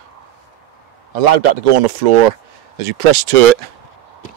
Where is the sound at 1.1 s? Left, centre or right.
Right.